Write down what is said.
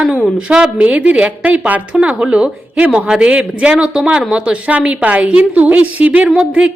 জানুন, সব মেয়েদের একটাই প্রার্থনা হলো, হে মহাদেব, যেন তোমার মতো স্বামী পাই। কিন্তু এই শিবের মধ্যে